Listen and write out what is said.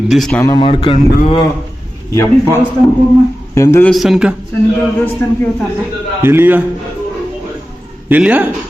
ಸ್ನಾನ ಮಾಡ್ಕೊಂಡು ಯಪ್ಪ. ಎಂತ ದೇವಸ್ಥಾನಕ? ಶನಿದೇವ್ರ ದೇವಸ್ಥಾನಕ್ಕೆ ಇವತ್ತು ಹಬ್ಬ. ಎಲ್ಲಿಯ ಎಲ್ಲಿಯ?